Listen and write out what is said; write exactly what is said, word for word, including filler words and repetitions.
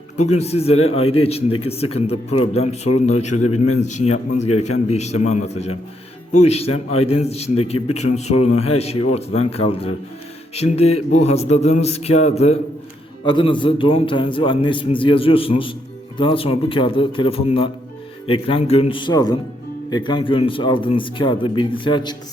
Bugün sizlere aile içindeki sıkıntı, problem, sorunları çözebilmeniz için yapmanız gereken bir işlemi anlatacağım. Bu işlem aileniz içindeki bütün sorunu, her şeyi ortadan kaldırır. Şimdi bu hazırladığınız kağıdı adınızı, doğum tarihinizi ve anne isminizi yazıyorsunuz. Daha sonra bu kağıdı telefonla ekran görüntüsü alın. Ekran görüntüsü aldığınız kağıdı bilgisayar çıktısı